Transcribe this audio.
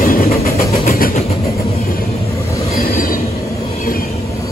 (no speech)